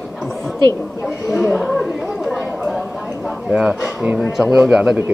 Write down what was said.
Sting。对啊，你总有把那个给。